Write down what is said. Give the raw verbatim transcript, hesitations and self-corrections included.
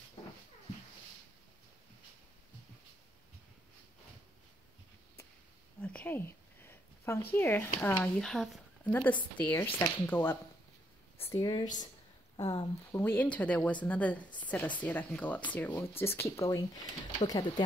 Okay, from here, uh, you have another stairs that can go up. Stairs. Um, when we enter, there was another set of stairs that can go upstairs. We'll just keep going. Look at the down.